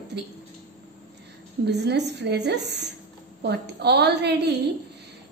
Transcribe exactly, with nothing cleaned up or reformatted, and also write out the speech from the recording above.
Three. Business phrases part already.